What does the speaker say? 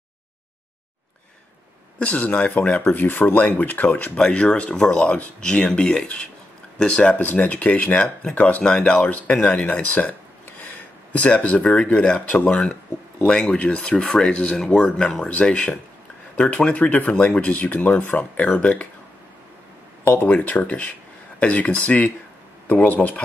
This is an iPhone app review for Language Coach by Jurist Verlags GmbH. This app is an education app and it costs $9.99. This app is a very good app to learn languages through phrases and word memorization. There are 23 different languages you can learn from, Arabic all the way to Turkish. As you can see, the world's most